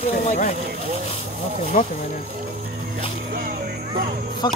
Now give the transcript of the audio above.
Feeling like Right. I don't feel nothing right now. Fuck.